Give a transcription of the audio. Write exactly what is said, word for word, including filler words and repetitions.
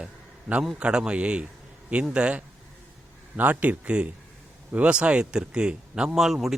நம் கடமையை இந்த நாட்டிற்கு, விவசாயத்திற்கு நம்மால் முடிந்த.